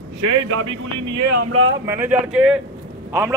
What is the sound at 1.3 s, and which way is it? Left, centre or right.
Speech, right.